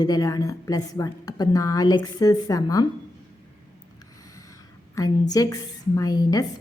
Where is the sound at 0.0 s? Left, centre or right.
Centre.